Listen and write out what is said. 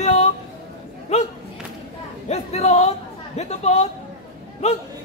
Siap. Gerak. Istirahat di tempat. Gerak.